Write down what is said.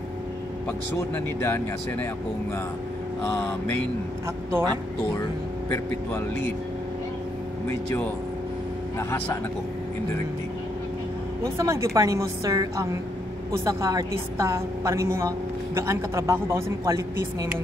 Pagsuod na ni Dan nga siya na akong main actor, actor, perpetual lead, medyo nahasa na ko in directing. Unsa man gyud para nimo, sir, ang usa ka artista para nimo nga gaan ka trabaho ba, unsa imong qualities nga imong